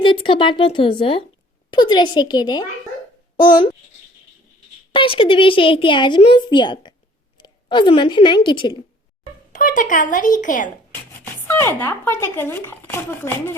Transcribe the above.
Adet kabartma tozu, pudra şekeri, un. Başka da bir şeye ihtiyacımız yok. O zaman hemen geçelim. Portakalları yıkayalım. Sonra da portakalın kabuklarını